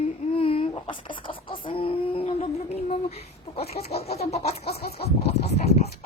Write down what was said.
Kas, kas, kas, kas. Ang love ni mama. Kas, kas, kas, kas, kas, kas, kas, kas, kas, kas, kas.